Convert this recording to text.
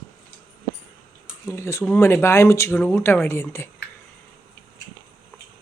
ಈಗ ಸುಮ್ಮನೆ ಬಾಯಿ ಮುಚ್ಚಿಕೊಂಡು ಊಟ ಮಾಡಿ ಅಂತೆ.